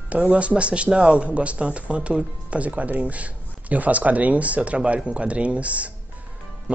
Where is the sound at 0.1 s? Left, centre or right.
Right.